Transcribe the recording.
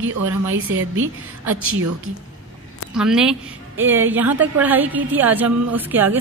और हमारी सेहत भी अच्छी होगी। हमने यहाँ तक पढ़ाई की थी, आज हम उसके आगे।